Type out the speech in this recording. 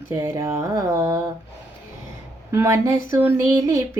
మనసు నిలిపి.